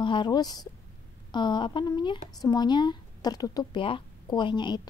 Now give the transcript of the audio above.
Harus semuanya tertutup ya kuehnya itu.